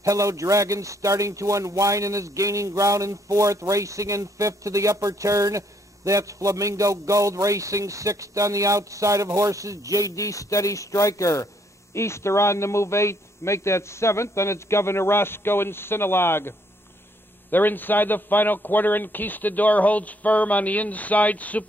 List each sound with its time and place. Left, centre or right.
0.0 s a man's voice: right
10.1 s speech: left
11.9 s a man's voice: left